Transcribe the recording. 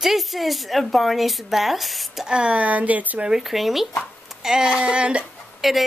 This is a Barney's Best, and it's very creamy, and it